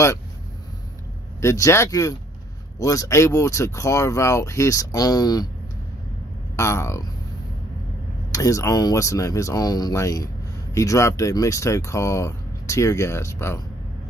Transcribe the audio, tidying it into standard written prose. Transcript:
But the Jacka was able to carve out his own, what's the name? His own lane. He dropped a mixtape called Tear Gas, bro.